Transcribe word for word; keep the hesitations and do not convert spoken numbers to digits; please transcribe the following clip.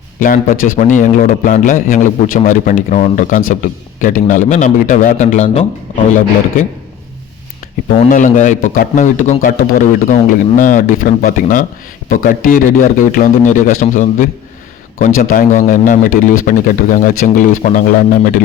Land purchase பண்ணி எங்களோட பிளானில் எங்களுக்கு பிடிச்ச மாதிரி பண்ணிக்கிறோன்ற கான்செப்ட் கேட்டிங்கனாலுமே நம்மக்கிட்ட வேக்கண்ட் லேண்டும் அவைலபிளாக இருக்குது. இப்போ ஒன்றும் இல்லைங்க, இப்போ கட்டின வீட்டுக்கும் கட்ட போகிற வீட்டுக்கும் உங்களுக்கு என்ன டிஃப்ரெண்ட் பார்த்தீங்கன்னா, இப்போ கட்டி ரெடியாக இருக்க வீட்டில் வந்து நிறைய கஸ்டமர்ஸ் வந்து கொஞ்சம் தயங்குவாங்க. என்ன மெட்டீரியல் யூஸ் பண்ணி கட்டிருக்காங்க, செங்கல் யூஸ் பண்ணாங்களா, என்ன மெட்டீரியல்.